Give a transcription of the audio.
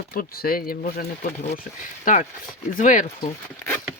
Под це, може, не під гроші. Так, зверху.